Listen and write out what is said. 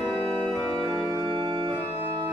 (no speech)